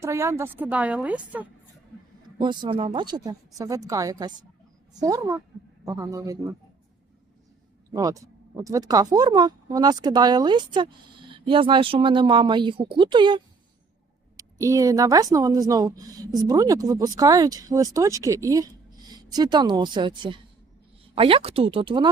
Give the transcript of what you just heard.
Троянда скидає листя. Ось вона, бачите? Це витка якась форма. Погано видно. От витка форма, вона скидає листя. Я знаю, що в мене мама їх укутує. І на весну вони знову з бруньок випускають листочки і цвітоноси оці. А як тут? От вона.